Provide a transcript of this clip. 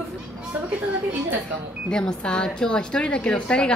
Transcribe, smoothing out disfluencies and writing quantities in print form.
下向けただけでいいんじゃないですか、もう。でもさ、今日は一人だけど二人が。